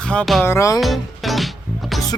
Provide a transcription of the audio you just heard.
카바랑.